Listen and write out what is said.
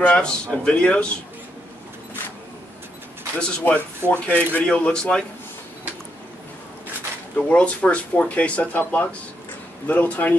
Photographs and videos. This is what 4K video looks like. The world's first 4K set-top box. Little tiny.